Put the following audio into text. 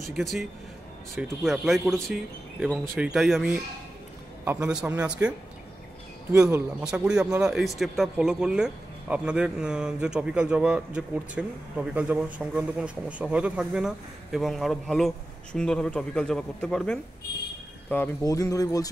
শিখেছি, সেইটুকু অ্যাপ্লাই করেছি এবং সেইটাই আমি আপনাদের সামনে আজকে তুলে ধরলাম। আশা করি আপনারা এই স্টেপটা ফলো করলে আপনাদের যে ট্রপিক্যাল জবা যে করছেন, ট্রপিক্যাল জবা সংক্রান্ত কোনো সমস্যা হয়তো থাকবে না এবং আরও ভালো সুন্দরভাবে ট্রপিক্যাল জবা করতে পারবেন। তা আমি বহুদিন ধরেই বলছি।